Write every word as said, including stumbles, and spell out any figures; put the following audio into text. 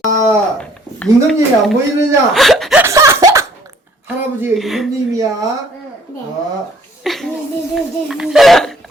아, 임금님이 안 보이느냐? 할아버지가 임금님이야. 네. 어.